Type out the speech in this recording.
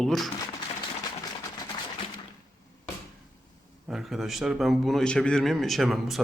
Olur. Arkadaşlar, ben bunu içebilir miyim? İçemem. Bu